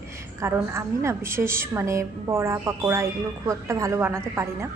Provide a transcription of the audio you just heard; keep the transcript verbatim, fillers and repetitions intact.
কারণ আমি না বিশেষ মানে বড়া পাকোড়া এগুলো খুব একটা ভালো বানাতে পারি না।